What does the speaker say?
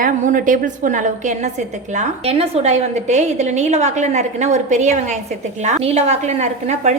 3 table spoon அளவுக்கு எண்ணெய் சேர்த்துக்கலாம். எண்ணெய் சூடாகி வந்துட்டு இதில் நீல வாக்கில் நறுக்குன ஒரு பெரிய வெங்காயம் சேர்த்துக்கலாம். நீல வாக்கில் நறுக்குன.